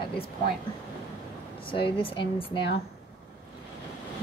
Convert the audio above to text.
At this point. So this ends now.